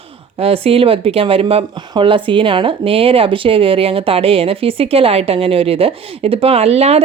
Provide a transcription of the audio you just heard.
Seal പതിപ്പിക്കാൻ വരുമ്പം ഉള്ള സീനാണ്. നേരെ അഭിഷേക് കയറി അങ്ങ് തടയുന്നത്. ഫിസിക്കലായിട്ട് അങ്ങനെ ഒരിത്. ഇതിപ്പോൾ അല്ലാതെ.